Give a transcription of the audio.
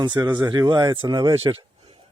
Сонце розогрівається на вечір.